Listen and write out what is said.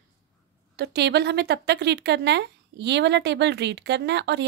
तो टेबल हमें तब तक रीड करना है, ये वाला टेबल रीड करना है और।